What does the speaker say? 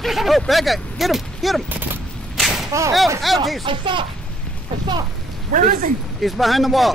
Oh, bad guy. Get him. Get him. Oh, I suck. Ow, jeez. I suck. I suck. Where is he? He's behind the wall.